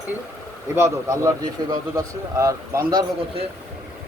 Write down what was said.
কি? ইবাদত, আল্লাহর যে ইবাদত আছে। আর বান্দার হক হচ্ছে।